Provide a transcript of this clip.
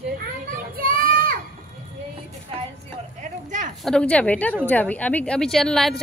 रुक जा बेटा, रुक जा, अभी अभी अभी चल रहा है तो।